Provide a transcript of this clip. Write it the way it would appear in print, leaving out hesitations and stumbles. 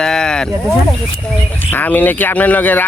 আমি নাকি আপনার লগে।